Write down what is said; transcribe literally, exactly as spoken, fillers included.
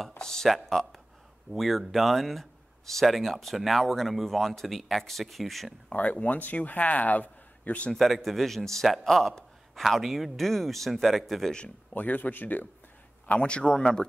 Setup. We're done setting up. So now we're gonna move on to the execution. All right, once you have your synthetic division set up, how do you do synthetic division? Well, here's what you do. I want you to remember